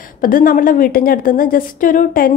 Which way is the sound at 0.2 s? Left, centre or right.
Left.